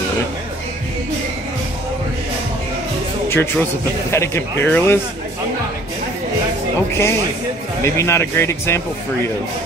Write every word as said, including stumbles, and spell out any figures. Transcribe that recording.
Church was a pathetic imperialist? Okay. Maybe not a great example for you.